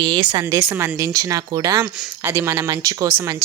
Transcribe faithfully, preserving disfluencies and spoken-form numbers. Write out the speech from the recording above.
ఏ సందేశం అందించినా కూడా అది మన మంచి కోసం అని.